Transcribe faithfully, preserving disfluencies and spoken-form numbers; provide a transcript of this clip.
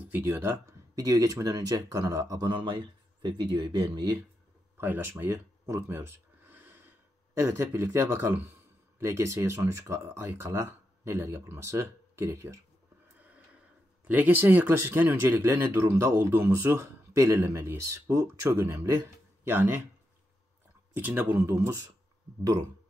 Videoda. Videoya geçmeden önce kanala abone olmayı ve videoyu beğenmeyi, paylaşmayı unutmuyoruz. Evet, hep birlikte bakalım. L G S'ye son üç ay kala neler yapılması gerekiyor. L G S'ye yaklaşırken öncelikle ne durumda olduğumuzu belirlemeliyiz. Bu çok önemli. Yani içinde bulunduğumuz durum.